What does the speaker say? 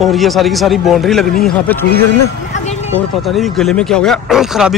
और ये सारी की सारी बाउंड्री लगनी है यहाँ पे थोड़ी देर में। और पता नहीं गले में क्या हो गया, खराबी।